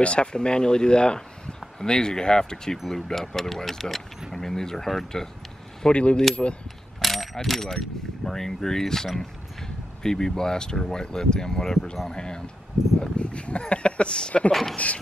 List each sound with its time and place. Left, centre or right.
0.0 s speech: left; by 5.3 s centre
5.9 s speech: left
7.0 s mechanisms: centre
7.3 s speech: centre; by 14.4 s left
14.5 s speech: centre